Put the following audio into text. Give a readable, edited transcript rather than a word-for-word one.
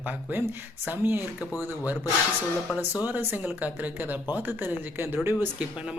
பார்க்கவே செம்மையாக இருக்க போகுது. வருப்ப எபிசோடில் பல சுவாரஸ்யங்கள் காத்திருக்கு. அதை பார்த்து தெரிஞ்சுக்க இந்த வீடியோவை ஸ்கிப் பண்ணாம.